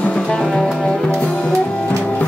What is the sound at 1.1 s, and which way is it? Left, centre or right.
Music, left.